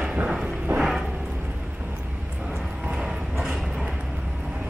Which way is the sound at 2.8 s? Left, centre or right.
Centre.